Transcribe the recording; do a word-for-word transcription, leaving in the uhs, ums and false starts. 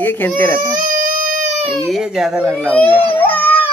ये खेलते रहता है, ये ज्यादा लड़ला हो गया।